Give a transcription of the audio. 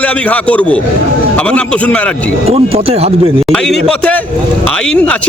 আমি ঘা করব। আমার নাম প্রসূন ব্যানার্জি। কোন পথে হাঁটবেন? আইনি পথে, আইন আছে।